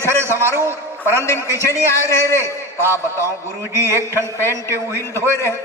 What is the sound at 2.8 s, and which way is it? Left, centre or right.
Speech, right.